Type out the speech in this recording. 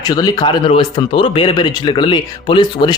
ರಾಜ್ಯದಲ್ಲಿ ಕಾರ್ಯನಿರ್ವಹಿಸಿದಂಥವರು ಬೇರೆ ಬೇರೆ ಜಿಲ್ಲೆಗಳಲ್ಲಿ ಪೊಲೀಸ್.